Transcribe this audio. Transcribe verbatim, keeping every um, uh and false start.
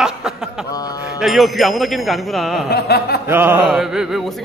야, 이거 귀 아무나 끼는 거 아니구나. 야. 왜, 왜, 왜 못생겼?